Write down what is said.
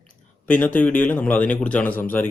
അപ്പോൾ ഇന്നത്തെ വീഡിയോയിൽ നമ്മൾ അതിനെക്കുറിച്ചാണ് സംസാരിക്കുന്നത്.